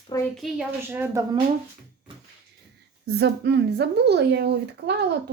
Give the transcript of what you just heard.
Про який я вже давно, ну, не забула, я його відклала.